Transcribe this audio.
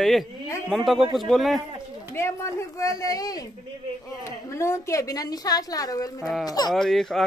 ये ममता को कुछ बोलना है? मैं मन बोले मनु के बिना निशास ला रहा। हाँ, और एक।